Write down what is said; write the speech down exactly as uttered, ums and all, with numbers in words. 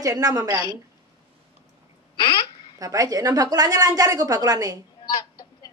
Jek enom sampean. Hmm? Bapaknya jek enom, bakulannya lancar iku bakulane.